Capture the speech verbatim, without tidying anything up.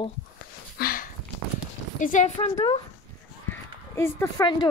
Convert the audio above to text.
Is there a front door? Is the front door?